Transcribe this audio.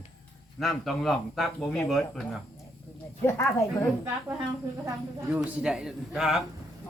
น้ำต้องล่องตักบ่มีเบิดเพิ่นน่ะ เชื่อไปเบิ่ง รักไปทางคือกระทาง อยู่สิได้ ครับ